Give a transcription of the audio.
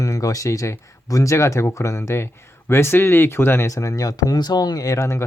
것이 이제 문제가 되고 그러는데 웨슬리 교단에서는요, 동성애라는 것.